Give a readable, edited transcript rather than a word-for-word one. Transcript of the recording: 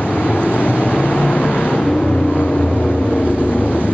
(no speech)